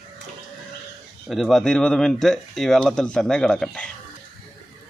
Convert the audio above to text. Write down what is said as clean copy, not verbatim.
ഒരു 10-20 മിനിറ്റ് ഈ വെള്ളത്തിൽ തന്നെ കിടക്കട്ടെ.